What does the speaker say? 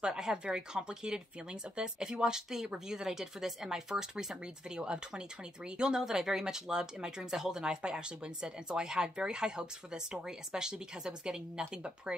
But I have very complicated feelings of this. If you watched the review that I did for this in my first recent reads video of 2023, you'll know that I very much loved In My Dreams I Hold a Knife by Ashley Winstead, and so I had very high hopes for this story, especially because I was getting nothing but praise.